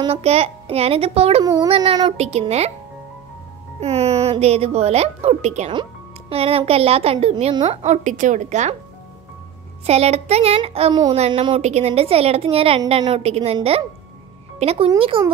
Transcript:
എന്നൊക്കെ ഞാനിതിപ്പോൾ ഇവിടെ മൂന്നെണ്ണമാണ് ഒട്ടിക്കുന്നത്. ഇതേതുപോലെ ഒട്ടിക്കണം. അങ്ങനെ നമുക്ക് എല്ലാ തണ്ടുമ്മയും ഒന്ന് ഒട്ടിച്ചു കൊടുക്കാം. ചിലയിടത്ത് ഞാൻ മൂന്നെണ്ണം ഒട്ടിക്കുന്നുണ്ട്, ചിലയിടത്ത് ഞാൻ രണ്ടെണ്ണം ഒട്ടിക്കുന്നുണ്ട്. പിന്നെ കുഞ്ഞി കൊമ്പ്.